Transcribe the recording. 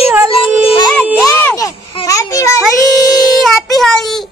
Holi, happy Holi, happy Holi.